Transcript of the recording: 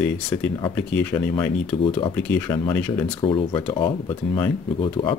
Say setting application, you might need to go to application manager, then scroll over to all, but in mine we go to apps.